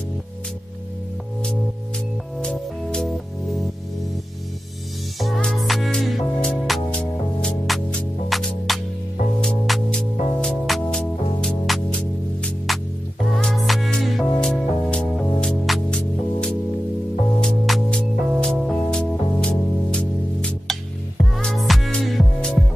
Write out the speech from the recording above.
(no speech)